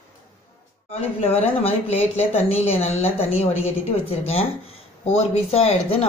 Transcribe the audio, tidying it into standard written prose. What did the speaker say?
காலிஃப்ளவரை இந்த மாதிரி பிளேட்டில் தண்ணியில் நல்லா தண்ணியை வடிகட்டிட்டு வச்சுருக்கேன். ஒவ்வொரு பீஸாக எடுத்து நான்.